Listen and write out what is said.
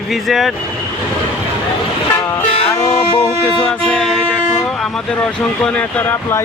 EPZ, আরও বহু কিছু আছে। এই দেখো আমাদের অসংখ্য নেতারা।